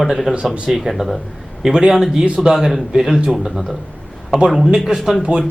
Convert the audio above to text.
ഇടപെടലുകൾ സംശയിക്കേണ്ടത്? ഇവിടെയാണ് ജി സുധാകരൻ വിരൽ ചൂണ്ടുന്നത്. അപ്പോൾ ഉണ്ണികൃഷ്ണൻ പോറ്റി.